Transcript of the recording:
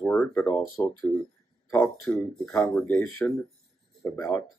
Word, but also to talk to the congregation about